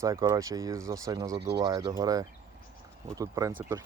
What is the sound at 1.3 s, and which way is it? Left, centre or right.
Speech, right.